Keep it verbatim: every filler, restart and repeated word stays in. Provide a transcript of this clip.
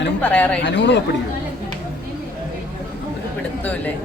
പറയാറായി. അനുമോള് കപ്പടിക്കും. ഒരു പിടുത്തമില്ലേ.